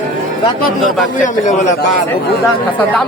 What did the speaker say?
সুন্দর বাচ্চা। আচ্ছা, দাম।